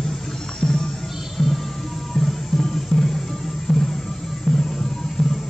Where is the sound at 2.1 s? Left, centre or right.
Centre.